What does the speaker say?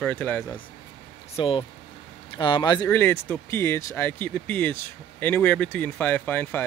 Fertilizers. So as it relates to pH, I keep the pH anywhere between 5.5